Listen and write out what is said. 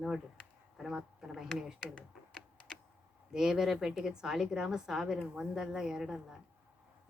ನೋಡಿರಿ ಪರಮಾತ್ಮನ ಮಹಿಮೆ ಎಷ್ಟಿರ್ಬೇಕು. ದೇವರ ಪೆಟ್ಟಿಗೆ ಸಾಲಿಗ್ರಾಮ ಸಾವಿರ, ಒಂದಲ್ಲ ಎರಡಲ್ಲ.